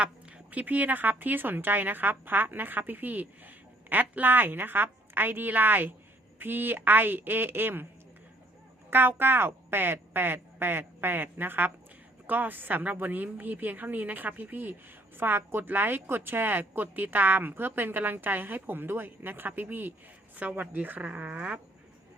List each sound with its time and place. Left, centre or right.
0.0 s a sound: centre
0.6 s a woman's voice: right
8.9 s a woman's voice: right